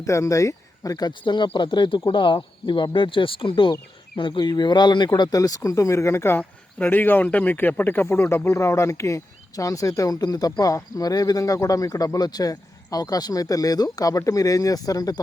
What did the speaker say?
అయితే అందాయి. మరి ఖచ్చితంగా ప్రతి రైతు కూడా ఇవి అప్డేట్ చేసుకుంటూ మనకు ఈ వివరాలన్నీ కూడా తెలుసుకుంటూ మీరు కనుక రెడీగా ఉంటే మీకు ఎప్పటికప్పుడు డబ్బులు రావడానికి ఛాన్స్ అయితే ఉంటుంది తప్ప మరే విధంగా కూడా మీకు డబ్బులు వచ్చే అవకాశం అయితే లేదు. కాబట్టి మీరు ఏం చేస్తారంటే.